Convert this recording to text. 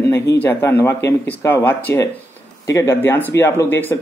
नहीं जाता वाक्य में किसका वाच्य है। ठीक है, गद्यांश भी आप लोग देख सकते।